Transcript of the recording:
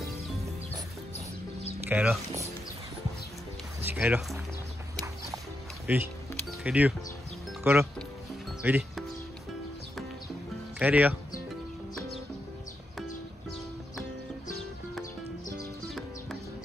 帰ろう。よし、帰ろう。おい、帰るよ。心、おいで。帰るよ。